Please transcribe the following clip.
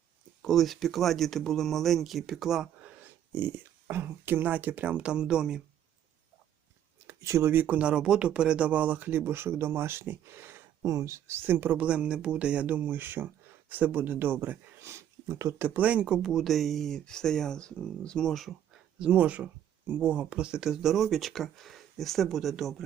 Колись пікла, діти були маленькі, пікла і в кімнаті, прямо там в домі. І чоловіку на роботу передавала хлібушок домашній. Ну, з цим проблем не буде, я думаю, що все буде добре. Тут тепленько буде, і все я зможу Бога просити здоров'ячка, і все буде добре.